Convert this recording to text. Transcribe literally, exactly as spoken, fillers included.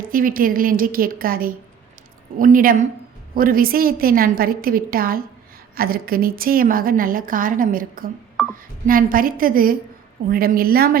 விட்டீர்கள் என்று கேட்காதே. உன்னிடம் ஒரு விஷயத்தை நான் பறித்துவிட்டால் அதற்கு நிச்சயமாக நல்ல காரணம் இருக்கும். நான் பறித்தது உன்னிடம் இல்லாமல்.